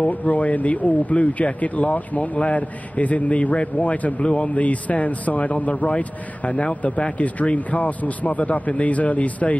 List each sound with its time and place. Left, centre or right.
0.0 s a man's voice: left
4.2 s a man's voice: left
4.6 s a man's voice: left